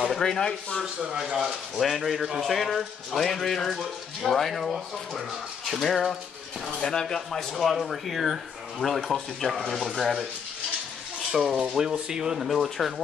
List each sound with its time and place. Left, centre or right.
0.2 s speech: centre
1.0 s speech: centre
1.8 s speech: centre
6.8 s speech: centre
11.3 s speech: centre
12.4 s speech: centre